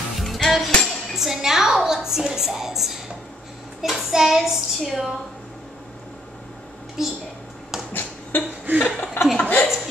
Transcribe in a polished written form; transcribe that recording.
Okay, so now let's see what it says. It says to beat it. Okay, let's